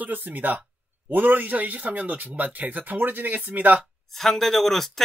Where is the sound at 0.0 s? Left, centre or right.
Right.